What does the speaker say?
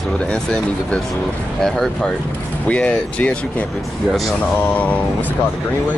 The Insane Music Festival at Hurt Park. We at GSU campus. Yes. We on the what's it called? The Greenway?